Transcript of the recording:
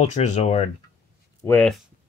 Ultrazord with